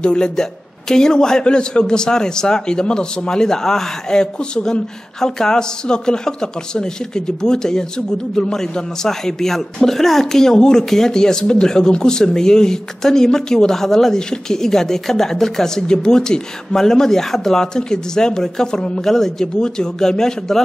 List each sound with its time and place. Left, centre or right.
0.0 s a man's voice: left